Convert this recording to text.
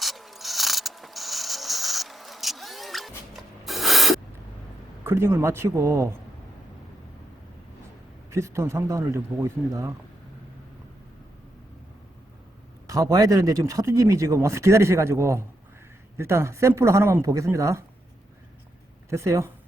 클리닝을 마치고 피스톤 상단을 좀 보고 있습니다. 다 봐야 되는데 지금 차주님이 지금 와서 기다리셔가지고 일단 샘플 하나만 보겠습니다. 됐어요.